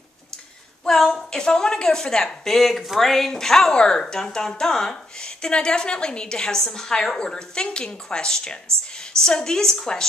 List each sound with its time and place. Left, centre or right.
0.8 s speech: centre